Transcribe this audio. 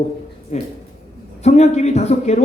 예. 성냥개비 5개로.